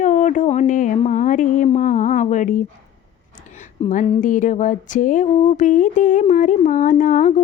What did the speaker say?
ઓઢોને મારી માવડી. મંદિર વચ્ચે ઊભી તે મારી માના.